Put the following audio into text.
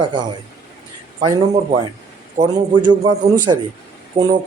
রাখা হয়। 5 নম্বর পয়েন্ট, কর্ম উপযোগবাদ অনুসারে কোনো